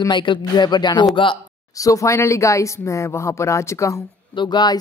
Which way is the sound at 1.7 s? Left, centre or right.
Left.